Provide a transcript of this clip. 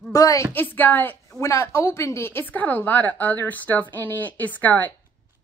But it's got, when I opened it, it's got a lot of other stuff in it. It's got